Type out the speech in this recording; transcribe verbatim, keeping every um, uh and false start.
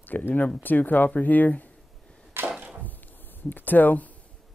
Got your number two copper here. You can tell.